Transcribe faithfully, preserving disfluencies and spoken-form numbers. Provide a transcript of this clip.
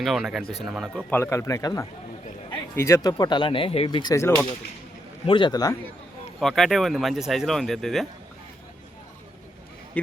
ఉన్న కనిపిస్తుంది మనకు. పళ్ళు కలిపినాయి కదా. ఈ జతతో పాటు అలానే హెవీ బిగ్ సైజులో ఒక- మూడు జతలా? ఒకటే ఉంది, మంచి సైజులో ఉంది ఎద్దు ఇది.